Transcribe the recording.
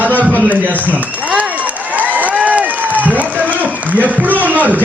పాదాభివందనం చేస్తున్నాను. బోర్డర్లు ఎప్పుడూ ఉన్నారు.